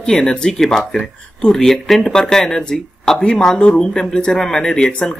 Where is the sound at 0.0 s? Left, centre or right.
Centre.